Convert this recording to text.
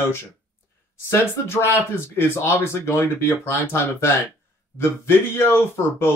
Notion. Since the draft is obviously going to be a primetime event, the video for both